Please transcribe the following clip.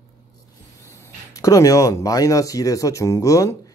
그러면 마이너스 1에서 중근.